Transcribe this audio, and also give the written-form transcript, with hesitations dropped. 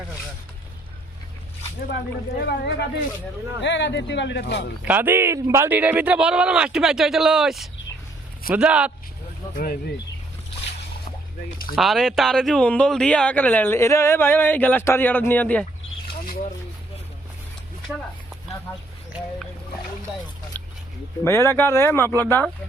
কাদির বালতিটার ভিতরে বড় বড় মাছটি পাইতে হইতে লইস বুঝাত। আরে তারে দি অন্দল দিয়া করে এরে এ ভাই ভাই গ্লাসটা দিয়ে নিয়ে দিয়ে। ভাই এটা কার রে মাপলাটা?